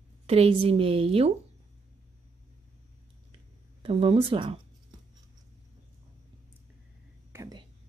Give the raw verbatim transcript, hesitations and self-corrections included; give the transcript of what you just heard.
Três e meio. Então, vamos lá, ó. Cadê?